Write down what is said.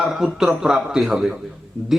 পুত্র প্রাপ্তি হবে।